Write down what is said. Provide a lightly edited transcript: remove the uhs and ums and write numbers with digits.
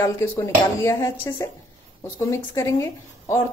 डाल के उसको निकाल लिया है अच्छे से, उसको मिक्स करेंगे। और